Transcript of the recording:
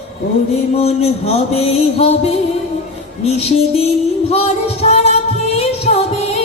ওরে মন হবে হবে, নিশিদিন ভরসা রাখি সবে।